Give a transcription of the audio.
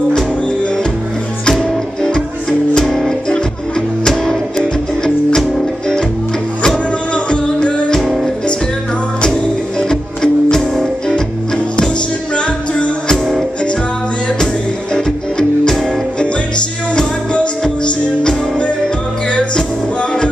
Running on 110 octane, pushing right through the driving rain. Windshield wipers pushing away buckets of water.